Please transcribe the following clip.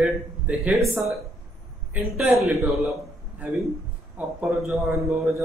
The heads are entirely developed, having upper jaw and lower jaw.